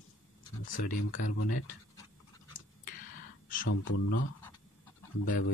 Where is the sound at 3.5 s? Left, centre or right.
Left.